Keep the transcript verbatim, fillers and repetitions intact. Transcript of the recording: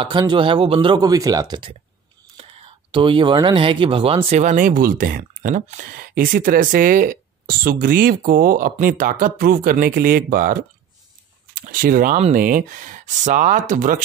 माखन जो है वो बंदरों को भी खिलाते थे। तो ये वर्णन है कि भगवान सेवा नहीं भूलते हैं, है ना। इसी तरह से सुग्रीव को अपनी ताकत प्रूव करने के लिए एक बार श्री राम ने सात वृक्ष।